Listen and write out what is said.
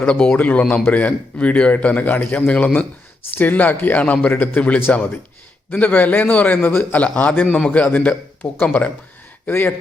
അവരുടെ ബോർഡിലുള്ള നമ്പർ ഞാൻ വീഡിയോ ആയിട്ട് തന്നെ കാണിക്കാം. നിങ്ങളൊന്ന് സ്റ്റില്ലാക്കി ആ നമ്പർ എടുത്ത് വിളിച്ചാൽ മതി. ഇതിന്റെ വിലയെന്ന് പറയുന്നത്, അല്ല, ആദ്യം നമുക്ക് അതിന്റെ പൊക്കം പറയാം. ഇത്